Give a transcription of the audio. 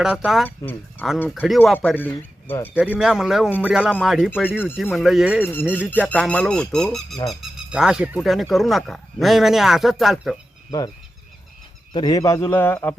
दगडाचा आणि खडी वापरली. तरी म्या म्हणलं उमऱ्याला माढी पडली होती, म्हणलं हे मी बी त्या कामाला होतो, तर असे कुठ्याने करू नका. नाही म्हणे असंच चालतं. बर, तर हे बाजूला.